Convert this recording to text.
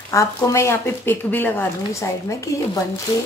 आपको मैं यहाँ पे पिक भी लगा दूंगी साइड में कि ये बन के।